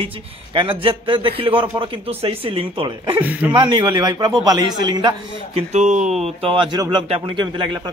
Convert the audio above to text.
ହେଇଛି, କାହିଁକିନା ଯେତେ ଦେଖିଲି ଘର ଫର କିନ୍ତୁ ସେଇ ସିଲିଂ ତଳେ ମାନିଗଲି ଭାଇ, ପୁରା ବୋବାଲ ଏଇ ସିଲିଂଟା। କିନ୍ତୁ ତ ଆଜିର ବ୍ଲଗଟା ଆପଣଙ୍କୁ କେମିତି ଲାଗିଲା?